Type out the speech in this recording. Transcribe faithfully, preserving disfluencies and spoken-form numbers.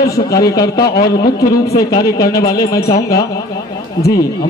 कार्यकर्ता और मुख्य रूप से कार्य करने वाले, मैं चाहूंगा जी।